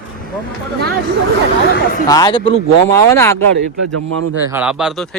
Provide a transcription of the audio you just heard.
હા, તો પેલું ગોમ આવે ને આગળ, એટલે જમવાનું થાય. 12:30 તો થઈ.